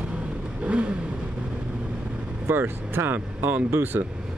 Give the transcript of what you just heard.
First time on Busa.